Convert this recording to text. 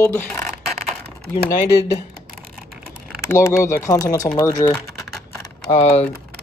United logo, the Continental Merger.